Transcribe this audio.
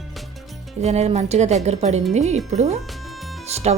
ఇది అనేది మంచిగా దగ్గర పడింది. ఇప్పుడు స్టవ్